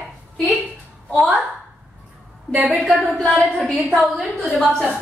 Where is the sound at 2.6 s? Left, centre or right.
Centre.